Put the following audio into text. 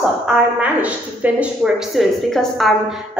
I managed to finish work soon because I'm